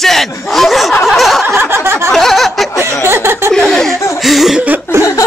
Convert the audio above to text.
In!